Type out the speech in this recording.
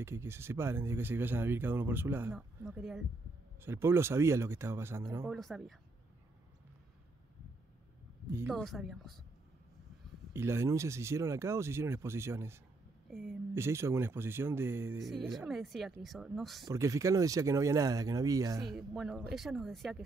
Que se separen, que se vayan a vivir cada uno por su lado. No, no quería. O sea, el pueblo sabía lo que estaba pasando, ¿no? El pueblo sabía. Todos sabíamos. ¿Y las denuncias se hicieron acá o se hicieron exposiciones? ¿Ella hizo alguna exposición de Sí, ella me decía que hizo. No. Porque el fiscal nos decía que no había nada, que no había... Sí, bueno, ella nos decía que